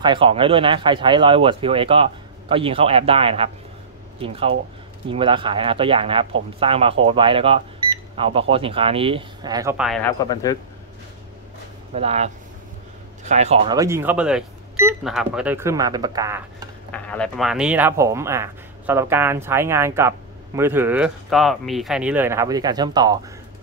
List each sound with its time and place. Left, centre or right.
0.0 s speech: centre
10.2 s speech: centre
11.9 s speech: centre
16.9 s speech: centre